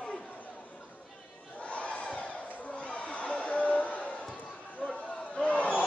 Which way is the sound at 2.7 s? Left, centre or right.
Left.